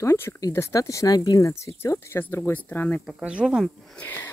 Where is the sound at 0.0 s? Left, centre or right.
Left.